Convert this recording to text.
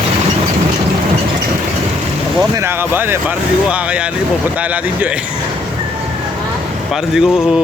Ako ang kinakabahan eh. Parang hindi ko kakayanin yung pupuntahan natin dyan eh. Parang hindi ko.